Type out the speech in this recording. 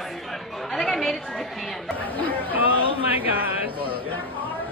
I think I made it to Japan. Oh my gosh.